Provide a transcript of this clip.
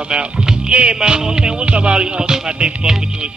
Out. Yeah, man, you know what I'm saying? What's up, all these hoes talking about they fuck with you and